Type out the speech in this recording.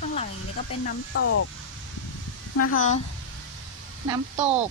ข้างหลังอย่างนี้ก็เป็นน้ำตก นะคะ น้ำตก